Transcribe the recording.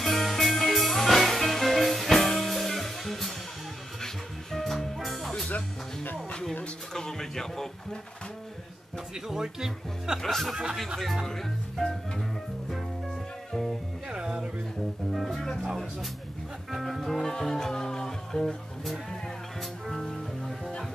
Who's that? Jaws. Cover me, Gappo. You like him? Press the fucking thing, will you? Get out of here.